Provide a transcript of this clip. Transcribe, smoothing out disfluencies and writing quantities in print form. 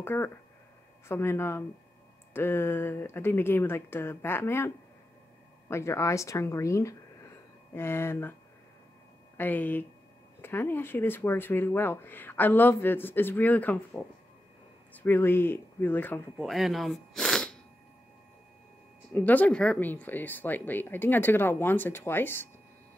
Joker from in I think the game with like the Batman, like their eyes turn green, and I kind of actually this works really well. I love it. It's really comfortable. It's really, really comfortable, and it doesn't hurt me slightly. I think I took it out once and twice.